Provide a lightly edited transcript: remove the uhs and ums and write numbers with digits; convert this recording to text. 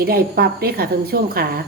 ได้ปั๊บเด้ค่ะท่านผู้ชมค่ะ